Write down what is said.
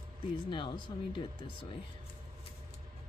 These nails. Let me do it this way.